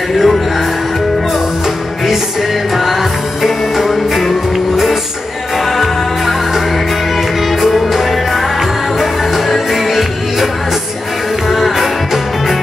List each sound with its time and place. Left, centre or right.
0.1 s music: centre
2.8 s music: centre
11.5 s music: centre